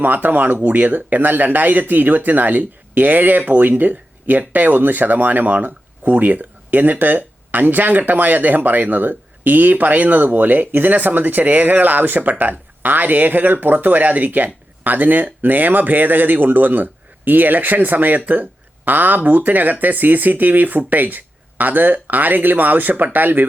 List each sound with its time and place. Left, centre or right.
0.0 s speech: right